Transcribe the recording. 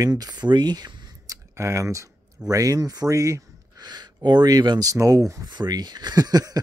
Wind-free and rain-free or even snow-free.